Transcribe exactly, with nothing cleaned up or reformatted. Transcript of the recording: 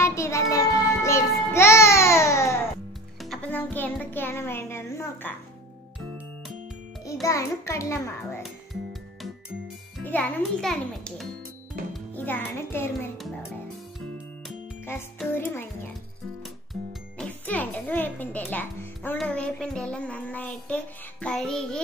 ചെയ്താലോ? Let's go. അപ്പൊ നമുക്ക് എന്തൊക്കെയാണ് വേണ്ടതെന്ന് നോക്കാം. ഇതാണ് കടലമാവ്, ഇതാണ് മുൾട്ടാനി മട്ടി, ഇതാണ് ടെർമറിക് പൗഡർ, കസ്തൂരി മഞ്ഞൾ. നെക്സ്റ്റ് വേണ്ടത് വേപ്പിന്റെ ഇല. നമ്മൾ വേപ്പിന്റെ ഇല നന്നായിട്ട് കഴുകി.